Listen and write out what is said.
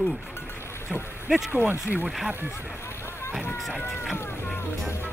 So let's go and see what happens there. I'm excited. Come on.